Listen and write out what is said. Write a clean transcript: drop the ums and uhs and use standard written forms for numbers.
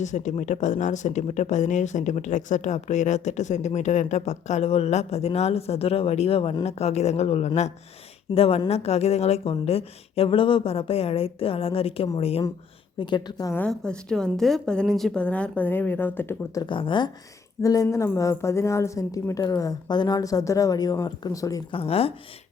Centimetre, 16 centimetre, 17 centimetre etcetera up to 28 centimetre என்ற பக்க அளவுள்ள 14 சதுர வடிவ வண்ண காகிதங்கள் உள்ளன. இந்த வண்ண காகிதங்களை கொண்டு எவ்வளவு பரப்பை அடைத்து அலங்கரிக்க முடியும் இப்படி கேட்டிருக்காங்க. ஃபஸ்ட்டு வந்து 15, 16, 17, 28 கொடுத்துருக்காங்க. இதுலேருந்து நம்ம 14 சென்டிமீட்டர் 14 சதுர வடிவம் இருக்குதுன்னு சொல்லியிருக்காங்க.